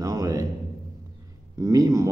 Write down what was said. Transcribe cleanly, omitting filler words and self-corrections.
Não é. Mi.